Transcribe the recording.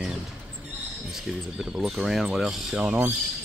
And just give you a bit of a look around what else is going on.